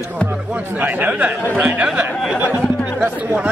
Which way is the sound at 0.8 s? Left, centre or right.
Right.